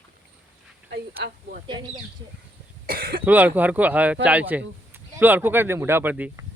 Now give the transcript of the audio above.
થોડું હરખું હરખું, હા, ચાલશે. થોડું હરખું કરી દે મોઢા પરથી.